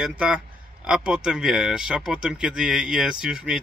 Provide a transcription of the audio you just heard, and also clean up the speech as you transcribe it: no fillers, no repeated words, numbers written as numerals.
A potem wiesz, a potem kiedy jest już mniej.